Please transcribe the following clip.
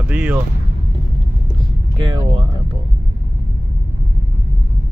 Tío. Qué guapo.